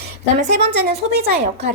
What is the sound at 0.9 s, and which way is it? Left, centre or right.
Speech, right.